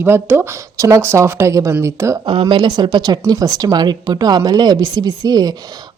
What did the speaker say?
ಇವತ್ತು ಚೆನ್ನಾಗಿ ಸಾಫ್ಟಾಗಿ ಬಂದಿತ್ತು. ಆಮೇಲೆ ಸ್ವಲ್ಪ ಚಟ್ನಿ ಫಸ್ಟ್ ಮಾಡಿಟ್ಬಿಟ್ಟು ಆಮೇಲೆ ಬಿಸಿ ಬಿಸಿ.